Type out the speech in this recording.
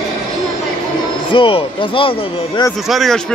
So, das war's also. Das erste Zweitligaspiel.